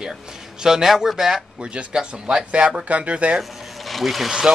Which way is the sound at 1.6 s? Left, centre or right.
Right.